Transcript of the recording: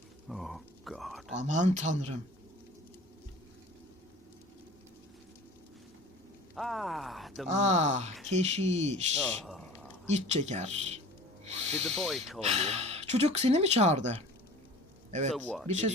Oh, God. Aman tanrım. Ah, the Ah, keşiş. İç çeker. Did the boy call you? Çocuk seni mi çağırdı? Evet. So what? Bir şey.